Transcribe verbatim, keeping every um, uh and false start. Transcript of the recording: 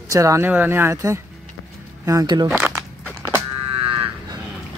चराने वराने आए थे यहाँ के लोग।